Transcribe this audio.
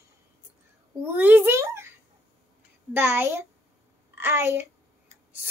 Weezing by I.